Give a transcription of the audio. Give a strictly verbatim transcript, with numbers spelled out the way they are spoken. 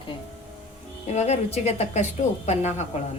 ಇವಾಗ ರುಚಿಗೆ ತಕ್ಕಷ್ಟು ಉಪ್ಪನ್ನು ಹಾಕೊಳ್ಳೋಣ.